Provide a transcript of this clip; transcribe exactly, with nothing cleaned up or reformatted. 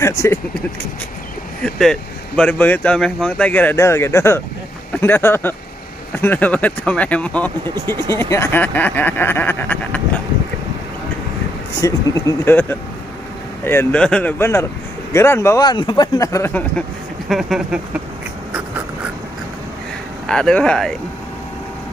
Deh, bari banget cameh mang teh geredel gedel. Del. Banget cameh mong. Sindel. Ya ndel bener. Geran bawaan bener. Aduh hai.